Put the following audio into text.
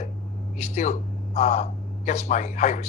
He still gets my high respect.